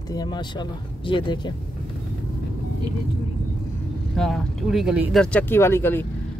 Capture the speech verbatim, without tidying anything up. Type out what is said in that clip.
है माशाल्लाह। ये देखें, हाँ चूड़ी गली, इधर चक्की वाली गली।